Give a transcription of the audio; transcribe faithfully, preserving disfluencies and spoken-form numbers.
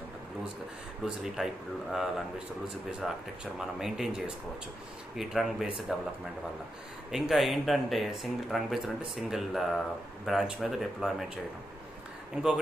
ఉంటుంది. Loose loosely type language, loose based architecture మనం maintain చేసుకోవచ్చు ఈ trunk based development వల్ల. ఇంకా ఏంటంటే single trunk based అంటే సింగిల్ బ్రాంచ్ మీద డిప్లాయ్మెంట్ చేయడం. ఇంకొకటి.